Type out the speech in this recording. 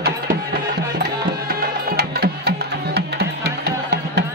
(no speech)